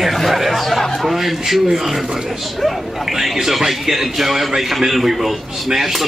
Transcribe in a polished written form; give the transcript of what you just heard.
By this. But I am truly honored by this. Thank you. So if I can get Joe, everybody come in and we will smash the